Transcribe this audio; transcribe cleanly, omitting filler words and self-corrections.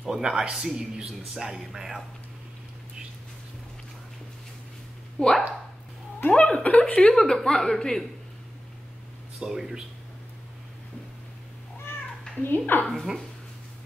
Well, now I see you using the side of your mouth. What? What? Who chews with the front of their teeth? Slow eaters. Yeah. Mm-hmm.